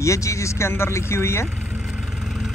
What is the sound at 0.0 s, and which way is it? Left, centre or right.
Speech, left.